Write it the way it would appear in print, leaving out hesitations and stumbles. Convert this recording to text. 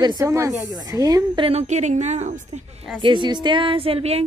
Personas siempre no quieren nada usted. Así que si usted hace el bien.